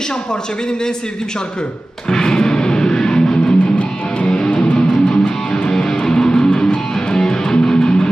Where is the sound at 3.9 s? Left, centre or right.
Left.